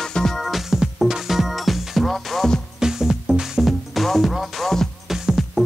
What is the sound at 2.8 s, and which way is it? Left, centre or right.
Music, centre.